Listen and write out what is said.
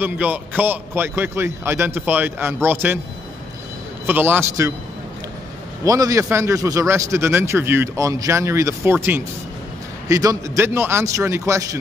Them got caught quite quickly, identified and brought in. For the last two, one of the offenders was arrested and interviewed on January the 14th. He did not answer any questions.